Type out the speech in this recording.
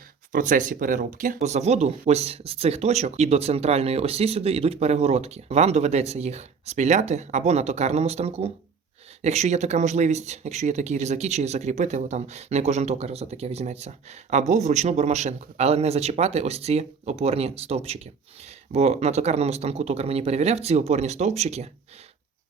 В процесі переробки по заводу ось з цих точок і до центральної осі сюди йдуть перегородки. Вам доведеться їх спиляти або на токарному станку, якщо є така можливість, якщо є такі різаки, чи закріпити, бо там не кожен токар за таке візьметься, або вручну бормашинкою, але не зачіпати ось ці опорні стовпчики. Бо на токарному станку токар мені перевіряв, ці опорні стовпчики.